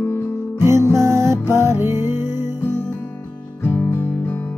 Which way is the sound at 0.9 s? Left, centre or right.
Right.